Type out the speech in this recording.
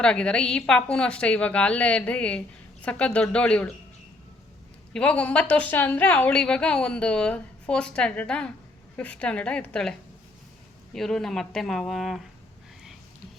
ಆಗಿದ್ದಾರೆ. ಈ ಪಾಪುನೂ ಅಷ್ಟೇ, ಇವಾಗ ಅಲ್ಲೇ ಸಖತ್ ದೊಡ್ಡೋಳು ಇವಳು. ಇವಾಗ 9 ವರ್ಷ ಅಂದರೆ ಅವಳು ಇವಾಗ ಒಂದು ಫೋರ್ತ್ ಸ್ಟ್ಯಾಂಡರ್ಡಾ ಫಿಫ್ತ್ ಸ್ಟ್ಯಾಂಡರ್ಡಾ ಇರ್ತಾಳೆ. ಇವರು ನಮ್ಮ ಅತ್ತೆ ಮಾವ.